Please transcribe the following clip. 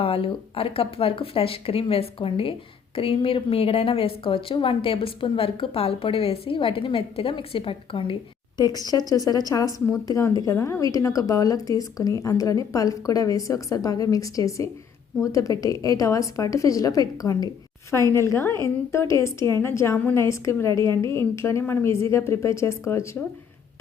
పాలు, అరకప్పు వరకు ఫ్రెష్ క్రీమ్ వేసుకోండి. క్రీమ్ మీరు మీగడైనా వేసుకోవచ్చు. 1 టేబుల్ స్పూన్ వరకు పాల పొడి వేసి వాటిని మెత్తగా మిక్సీ పట్టుకోండి. టెక్స్చర్ చూసారా, చాలా స్మూత్గా ఉంది కదా. వీటిని ఒక బౌల్లోకి తీసుకుని అందులోని పల్ప్ కూడా వేసి ఒకసారి బాగా మిక్స్ చేసి మూత పెట్టి 8 అవర్స్ పాటు ఫ్రిడ్జ్లో పెట్టుకోండి. ఫైనల్గా ఎంతో టేస్టీ అయిన జామున్ ice cream ready అండి. ఇంట్లోనే మనం ఈజీగా ప్రిపేర్ చేసుకోవచ్చు.